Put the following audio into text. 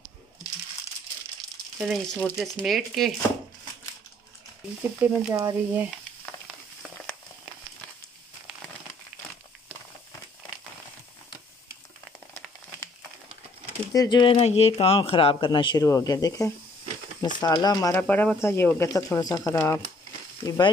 चलें समोसे समेट के डिब्बे में जा रही है। इधर जो है ना ये काम ख़राब करना शुरू हो गया। देखें मसाला हमारा पड़ा हुआ था, ये हो गया था थोड़ा सा ख़राब, ये।